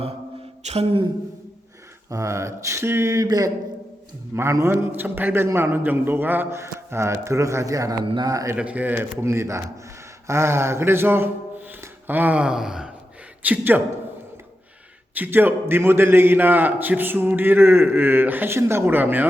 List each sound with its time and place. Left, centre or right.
2.0 s speech: right
3.2 s a sound: right
4.4 s a man's voice: right
6.6 s speech: right
8.5 s a man's voice: centre
9.2 s a man's voice: right
12.4 s a man's voice: centre
13.4 s a man's voice: right
15.1 s a man's voice: right